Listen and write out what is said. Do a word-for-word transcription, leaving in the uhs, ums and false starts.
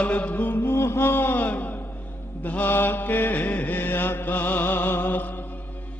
ধুমুহায় ঢাকে আকাশ।